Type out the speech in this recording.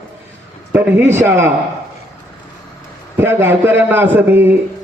पण ही शाळा त्या गावकऱ्यांना असं मी.